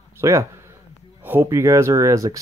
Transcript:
So yeah, hope you guys are as